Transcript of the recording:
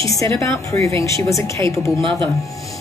She set about proving she was a capable mother.